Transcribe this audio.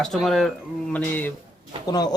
কাস্টমারের মানে কোনো।